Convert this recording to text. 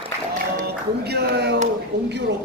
공교롭.